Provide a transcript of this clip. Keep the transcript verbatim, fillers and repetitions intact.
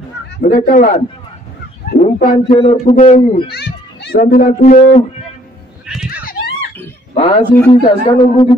Menjadi kawan. Umpan ke nomor punggung sembilan puluh. Masih bisa sekarang nomor.